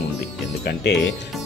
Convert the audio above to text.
ఉంది. ఎందుకంటే